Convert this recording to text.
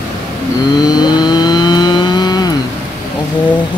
โอ้โห